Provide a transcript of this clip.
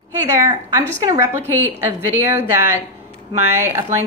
Hey there, I'm just gonna replicate a video that my upline